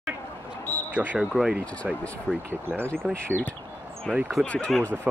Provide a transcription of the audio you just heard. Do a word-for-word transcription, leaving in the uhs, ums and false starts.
Josh O'Grady to take this free kick now. Is he going to shoot? No, he clips it towards the far.